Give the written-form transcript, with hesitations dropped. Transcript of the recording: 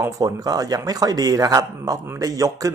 องฝนก็ยังไม่ค่อยดีนะครับไม่ได้ยกขึ้น